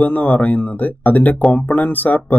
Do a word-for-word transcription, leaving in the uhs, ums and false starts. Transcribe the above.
എന്ന് പറയുന്നത് അതിന്റെ കോമ്പണൻസ് are.